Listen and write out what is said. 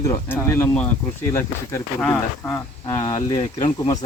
ಅಲ್ಲಿ ನಮ್ಮ ಕೃಷಿ ಇಲಾಖೆ ಶಿಕಾರಿಪುರದಿಂದ ಅಲ್ಲಿ ಕಿರಣ್ ಕುಮಾರ್.